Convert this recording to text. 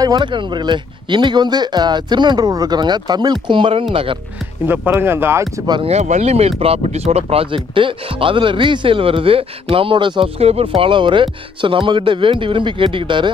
வணக்கம் நண்பர்களே. இன்றைக்கி வந்து திருநின்றவூர் இருக்கிறாங்க, தமிழ் குமரன் நகர். இந்த பாருங்க, அந்த ஆட்சி பாருங்க, வள்ளிமயில் ப்ராப்பர்ட்டிஸோட ப்ராஜெக்ட்டு. அதில் ரீசேல் வருது. நம்மளோட சப்ஸ்கிரைபர் ஃபாலோவரு ஸோ நம்மக்கிட்ட வேண்டி விரும்பி கேட்டுக்கிட்டாரு.